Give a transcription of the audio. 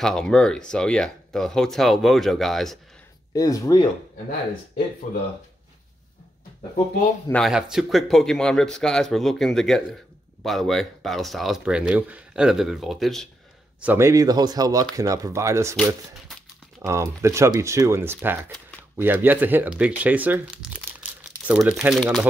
Kyle Murray. So yeah, the Hotel Mojo, guys, is real. And that is it for the football. Now I have two quick Pokemon rips, guys. We're looking to get, by the way, Battle Styles, brand new, and a Vivid Voltage. So maybe the Hotel Luck can provide us with the Chubby Chew in this pack. We have yet to hit a big chaser, so we're depending on the